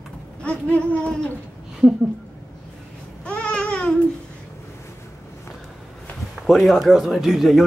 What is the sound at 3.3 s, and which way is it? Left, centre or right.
Babbling, left.